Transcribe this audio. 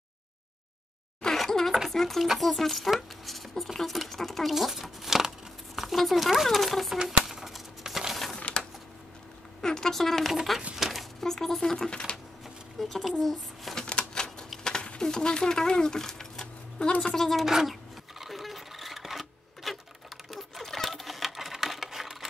Так, и давайте посмотрим здесь у нас что. Здесь какая-то что-то тоже есть. Гарантийный талон, наверное, скорее всего. А, тут вообще на разных языках. Русского здесь нету. Ну, что-то здесь. Нет, гарантийного талона нету. Наверное, сейчас уже сделаю без них.